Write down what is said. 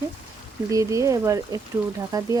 দিয়ে দিয়ে এবার একটু ঢাকা দিয়ে।